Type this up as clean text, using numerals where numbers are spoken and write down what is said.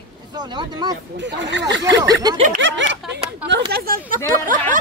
Eso, levante más. Arriba al cielo. No se soltó. De verdad.